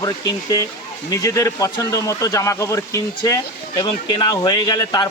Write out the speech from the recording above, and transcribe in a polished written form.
কিনতে নিজেদের পছন্দ মতো জামা কাপড় কিনছে এবং কেনা হয়ে গেলে তার।